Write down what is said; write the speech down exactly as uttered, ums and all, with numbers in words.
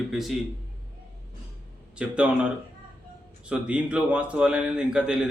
చెప్పేసి చెప్తా ఉన్నారు. సో దీంట్లో వాస్తవాలు అనేది ఇంకా తెలియదు.